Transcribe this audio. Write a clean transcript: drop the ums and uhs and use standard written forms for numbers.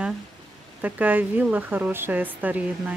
Такая вилла хорошая, старинная.